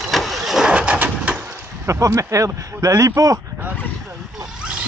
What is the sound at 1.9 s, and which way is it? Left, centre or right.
Speech, right.